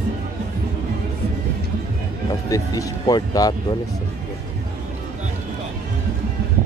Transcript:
Abasteciste portátil, olha só.